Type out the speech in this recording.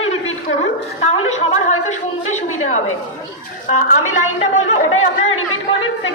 Repeat করুন, তাহলে সবার হয়তো শুনতে সুবিধা হবে। আমি লাইনটা বলবো, ওটাই আপনারা রিপিট করবেন।